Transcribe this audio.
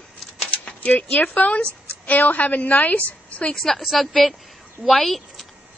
Your earphones, and it'll have a nice, sleek, snug fit, white.